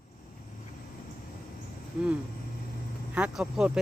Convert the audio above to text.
หักข้าวโพดไป